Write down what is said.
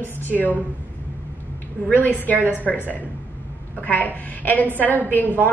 To really scare this person, okay? And instead of being vulnerable,